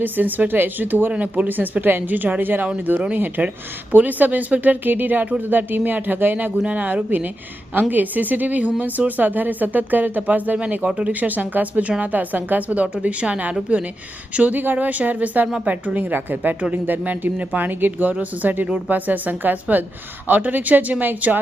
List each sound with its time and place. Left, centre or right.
0.0 s speech: right